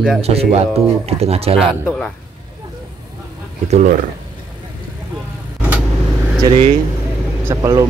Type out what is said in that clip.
Sesuatu di tengah jalan. Ngantuk lah. Gitu, lur. Jadi sebelum